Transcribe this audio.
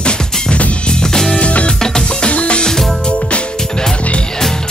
And at the end.